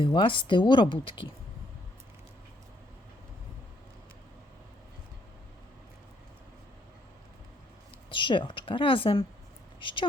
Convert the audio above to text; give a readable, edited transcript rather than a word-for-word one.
Była z tyłu robótki. Trzy oczka razem.